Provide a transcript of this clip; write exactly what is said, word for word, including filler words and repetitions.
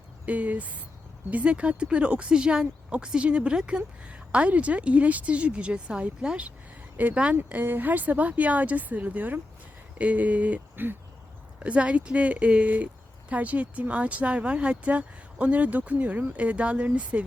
E, bize kattıkları oksijen, oksijeni bırakın, ayrıca iyileştirici güce sahipler. E, ben e, her sabah bir ağaca sarılıyorum. E, özellikle e, tercih ettiğim ağaçlar var. Hatta onlara dokunuyorum. E, dallarını seviyorum.